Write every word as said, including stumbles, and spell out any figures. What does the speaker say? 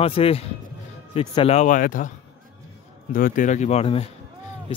यहाँ से एक सैलाब आया था दो हज़ार तेरह की बाढ़ में। इस।